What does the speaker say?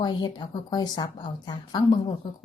อยๆ เฮ็ดเอา ค่อยๆ สับเอาจ้า ฟังเบิ่งโลด ค่